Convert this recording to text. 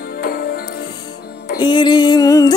Irinda.